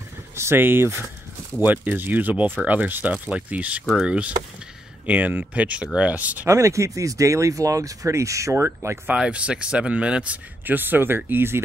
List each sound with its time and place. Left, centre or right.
0.4 s speech: right
6.4 s speech: right
8.6 s speech: right
9.1 s speech: centre; by 11.6 s right